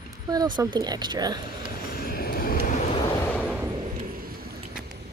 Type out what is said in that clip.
A little something extra.